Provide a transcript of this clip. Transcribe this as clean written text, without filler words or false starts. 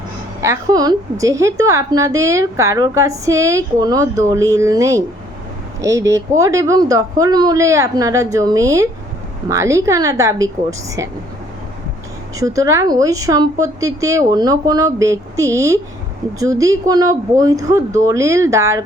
এখন যেহেতু আপনাদের কারোর কাছেই কোনো দলিল নেই, এই রেকর্ড এবং দখল মূলে আপনারা জমির মালিকানা দাবি করছেন, সুতরাং ওই সম্পত্তিতে অন্য কোনো ব্যক্তি যদি কোনো বৈধ দলিল দাঁড়